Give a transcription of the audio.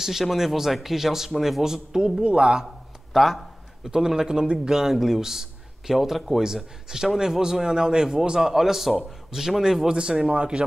Sistema nervoso aqui já é um sistema nervoso tubular, tá? Eu estou lembrando aqui o nome de gânglios, que é outra coisa. Sistema nervoso em anel nervoso, olha só. O sistema nervoso desse animal aqui já